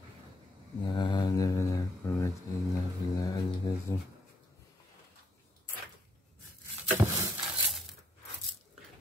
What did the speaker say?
La hawla wala quwwata illa billahil aliyyil azim.